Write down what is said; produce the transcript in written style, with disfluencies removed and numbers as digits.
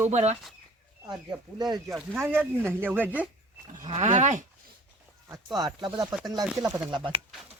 ભરવા. આ જે પુલે ના યાર, નહીં લેવું હેડ. હા. આ તો આટલા બધા પતંગ લાવે, કેટલા પતંગ લાવવા?